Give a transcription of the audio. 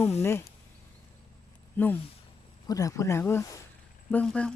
นุ่มเด้ นุ่ม พุ้นน่ะ พุ้นน่ะ เบิ่ง เบิ่ง เบิ่ง